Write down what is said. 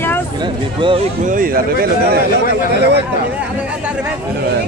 Cuidado ahí, al revés lo tenés.